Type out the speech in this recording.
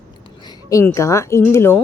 ఇంకా ఇందులో.